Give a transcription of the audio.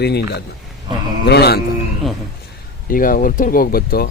ಅದನ್ನ ದ್ರೋಣ ಅಂತ. ಈಗ ವರ್ತೂರ್ಗೆ ಹೋಗಿ ಬತ್ತು.